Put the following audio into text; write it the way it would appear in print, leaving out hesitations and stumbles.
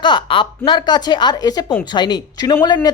আপনার কাছে আর এসে পৌঁছায়নি। তৃণমূলের।